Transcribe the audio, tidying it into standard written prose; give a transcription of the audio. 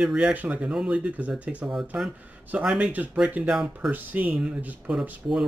Reaction like I normally do because that takes a lot of time. So I may just break it down per scene and just put up spoiler.